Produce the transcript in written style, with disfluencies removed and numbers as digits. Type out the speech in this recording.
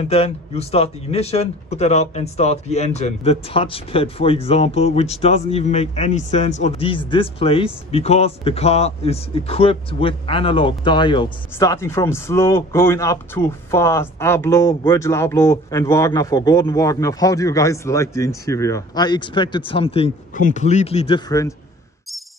And then you start the ignition, put that up and start the engine. The touchpad, for example, which doesn't even make any sense, or these displays, because the car is equipped with analog dials, starting from slow, going up to fast. Abloh, Virgil Abloh, and Wagner for Gorden Wagener. How do you guys like the interior? I expected something completely different.